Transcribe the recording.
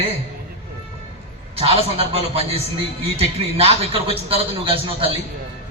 చాలా సందర్భాల్లో పనిచేసింది ఈ టెక్నిక్. నాకు ఇక్కడికి వచ్చిన తర్వాత నువ్వు కలిసినావు తల్లి.